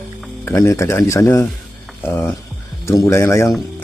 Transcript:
Kerana keadaan di sana, terumbu layang-layang.